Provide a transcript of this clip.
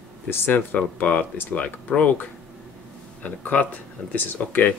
The central part is like broke and cut, and this is okay.